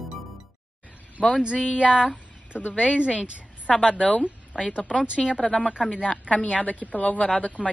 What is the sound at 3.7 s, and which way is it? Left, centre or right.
Speech, left.